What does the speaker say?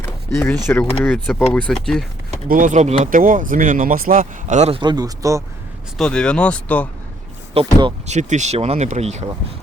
І він ще регулюється по висоті. Було зроблено ТО, замінено масла, а зараз пробіг 100, 190, тобто 6000 вона не проїхала.